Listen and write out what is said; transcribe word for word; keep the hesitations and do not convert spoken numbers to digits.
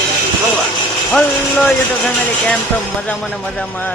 Hello YouTube family, કેમ છો? મજામાં ને મજામાં.